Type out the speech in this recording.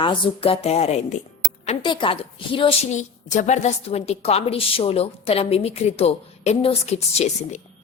నాజుగ్గా తయారైంది. అంతేకాదు, హిరోషిని జబర్దస్త్ వంటి కామెడీ షోలో తన మిమిక్రీతో ఎన్నో స్కిట్స్ చేసింది.